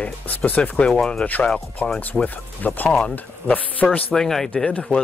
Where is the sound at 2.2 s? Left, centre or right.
Left.